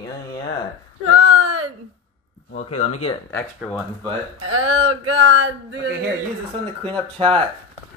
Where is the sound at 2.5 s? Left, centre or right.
Left.